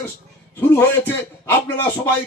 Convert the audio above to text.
শুরু হয়েছে। আপনারা সবাই।